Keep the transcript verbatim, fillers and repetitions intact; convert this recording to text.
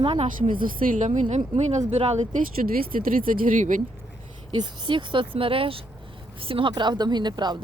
Нашими зусиллями ми назбирали тисячу двісті тридцять гривень із всіх соцмереж, всіма правдами і неправдами.